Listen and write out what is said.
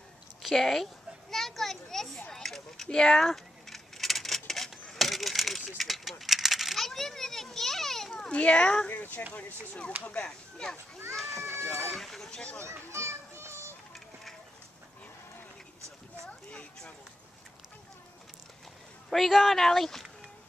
Okay. Not going this way. Yeah. We gotta go see your sister. Come on. I did it again. Yeah. We're gonna check on your sister. We'll come back. No, I'm not. No, we have to go check on her. Mia, you're gonna get yourself into some big trouble. Where you going, Ellie?